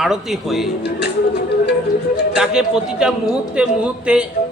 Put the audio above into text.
আরতি হয়ে তাকে প্রতিটা মুহূর্তে মুহূর্তে।